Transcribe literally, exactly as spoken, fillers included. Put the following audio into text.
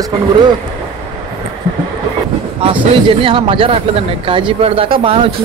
చేసుకోండి గురు. అసలు ఈ జర్నీ అసలు మజా రావట్లేదండి. కాజీపేట దాకా బాగానే వచ్చింది.